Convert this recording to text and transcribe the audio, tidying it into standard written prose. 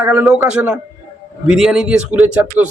লাগালে লোক আসে না। বিরিয়ানি দিয়ে স্কুলের ছাত্র।